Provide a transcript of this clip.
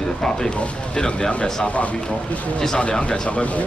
180块，这两条个300几块，这三条个超过5。